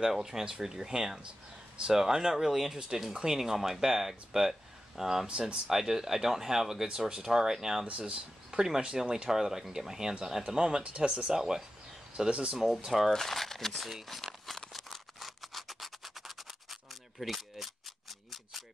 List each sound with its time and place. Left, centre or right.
0.0 s speech: centre
12.3 s speech: right
12.8 s speech: centre
13.1 s speech: centre
14.0 s crumpling: centre
14.7 s scratch: centre
17.2 s speech: centre